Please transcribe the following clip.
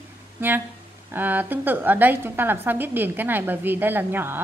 nha. Tương tự ở đây chúng ta làm sao biết điền cái này, bởi vì đây là nhỏ.